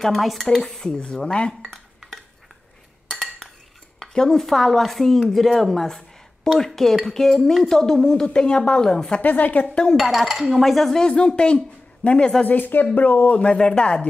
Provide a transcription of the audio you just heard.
Mais preciso, né? Que eu não falo assim em gramas. Por quê? Porque nem todo mundo tem a balança. Apesar que é tão baratinho, mas às vezes não tem, não é mesmo? Às vezes quebrou, não é verdade?